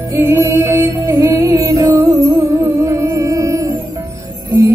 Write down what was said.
In hidup.